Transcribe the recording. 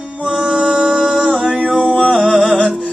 What you're worth.